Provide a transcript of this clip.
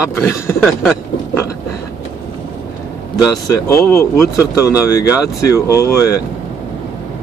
Mape. Da se ovo ucrta u navigaciju, ovo je.